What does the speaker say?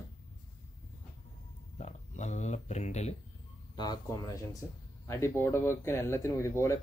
ഇതാണ് നല്ല പ്രിന്റിൽ dark combinations. അടി ബോർഡർ വർക്കിന് എല്ലാത്തിനും ഒരുപോലെ.